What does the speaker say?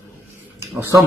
Awesome.